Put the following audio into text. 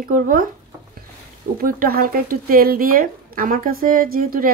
করব উপর একটু হালকা একটু তেল দিয়ে। আমার কাছে যেহেতু।